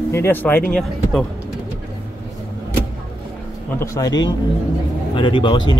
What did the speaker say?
Ini dia sliding ya, tuh. Untuk sliding ada di bawah sini.